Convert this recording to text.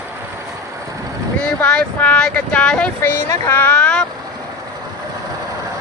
มี Wi-Fi กระจายให้ฟรีนะครับ